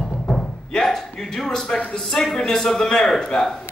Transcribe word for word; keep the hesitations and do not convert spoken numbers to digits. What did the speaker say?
Yet, you do respect the sacredness of the marriage vow.